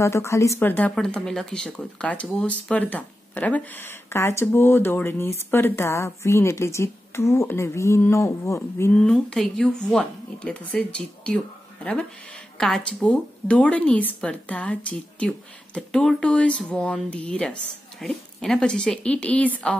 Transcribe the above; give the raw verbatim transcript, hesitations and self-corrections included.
તો ખાલી સ્પર્ધા પણ તમે લખી શકો, કાચબો સ્પર્ધા, બરાબર? કાચબો દોડની સ્પર્ધા, વિન એટલે જીતવું અને વિનનો વિનનું થઈ ગયું વોન, એટલે થશે જીત્યો, બરાબર? કાચબો દોડની સ્પર્ધા જીત્યો. The tortoise won the race. Ready? એના પછી છે, it is a.